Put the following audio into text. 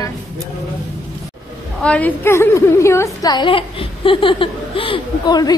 और इसका new style है कोल्ड ड्रिंक।